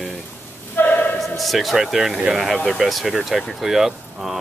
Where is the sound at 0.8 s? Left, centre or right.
Left.